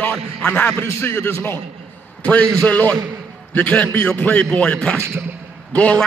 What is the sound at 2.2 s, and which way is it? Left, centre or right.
A man's voice, centre.